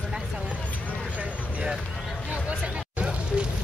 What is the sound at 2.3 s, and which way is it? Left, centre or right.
Hubbub, right.